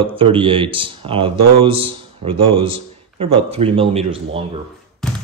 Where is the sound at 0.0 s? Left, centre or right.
Centre.